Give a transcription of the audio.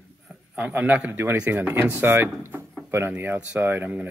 I'm not going to do anything on the inside, but on the outside, I'm going to